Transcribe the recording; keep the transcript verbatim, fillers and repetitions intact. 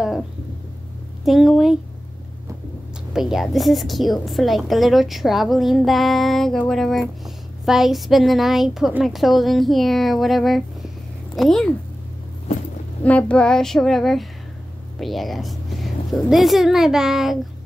Thing away. But yeah, this is cute for like a little traveling bag or whatever. If I spend the night, put my clothes in here or whatever. And yeah, my brush or whatever. But yeah, guys. So this is my bag.